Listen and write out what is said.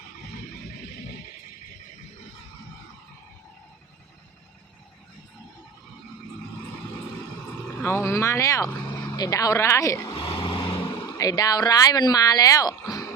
เอามันมาแล้ว ไอ้ดาวร้าย ไอ้ดาวร้ายมันมาแล้ว